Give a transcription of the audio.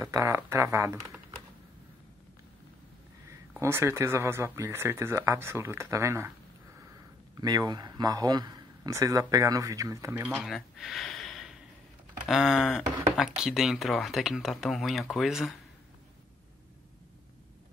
Tá travado. Com certeza vazou a pilha, certeza absoluta, tá vendo? Meio marrom. Não sei se dá pra pegar no vídeo, mas tá meio marrom, né? Ah, aqui dentro, ó, até que não tá tão ruim a coisa.